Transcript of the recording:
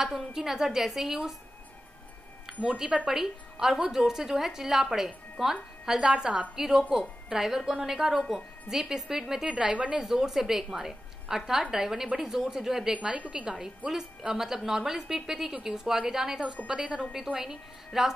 उनकी नजर जैसे ही उस मूर्ति पर पड़ी और वो जोर से जो है चिल्ला पड़े। कौन? हलदार साहब की रोको। ड्राइवर को उन्होंने कहा रोको। जीप स्पीड में थी, ड्राइवर ने जोर से ब्रेक मारे, अर्थात ड्राइवर ने बड़ी जोर से जो है ब्रेक मारी क्योंकि गाड़ी फुल मतलब नॉर्मल स्पीड पे थी, क्योंकि उसको आगे जाना ही था, उसको पता ही था रोकनी तो है ही नहीं। रास्ते।